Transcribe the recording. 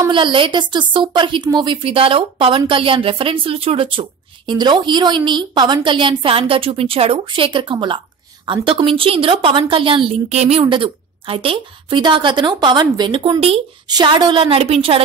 Latest super hit movie ఫిదాలో Pawan Kalyan రెఫరెన్సులు చూడొచ్చు. ఇందులో heroine ని పవన్ కళ్యాణ్ ఫ్యాన్ గా చూపించాడు శేఖర్ కమ్ముల. అంతకు మించి ఇందులో పవన్ కళ్యాణ్ లింక్ ఏమీ ఉండదు. అయితే ఫిదా కథను పవన్ వెనుకుండి షాడోలా నడిపించాడని.